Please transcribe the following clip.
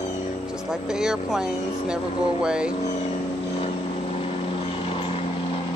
Just like the airplanes never go away.